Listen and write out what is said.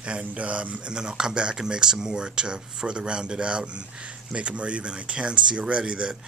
And then I'll come back and make some more to further round it out and make it more even. I can see already that